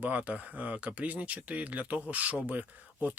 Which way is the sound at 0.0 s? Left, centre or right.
Right.